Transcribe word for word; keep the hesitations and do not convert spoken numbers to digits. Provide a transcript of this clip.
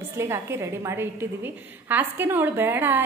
ಬಿಸಿಲಿಗೆ ಹಾಕಿ ರೆಡಿ ಮಾಡಿ ಇಟ್ಟಿದ್ದೀವಿ. ಹಾಸಿಗೆನೂ ಅವಳು ಬೇಡ.